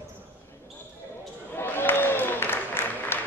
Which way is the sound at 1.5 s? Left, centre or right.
Left.